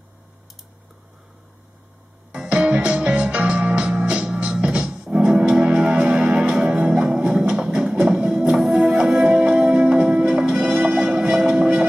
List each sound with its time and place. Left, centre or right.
2.3 s music: centre